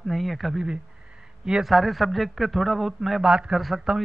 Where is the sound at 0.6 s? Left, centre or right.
Centre.